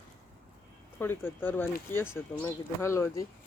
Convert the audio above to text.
થોડીક જ તરવાની કહે છે, તો મેં કીધું હાલો હજી.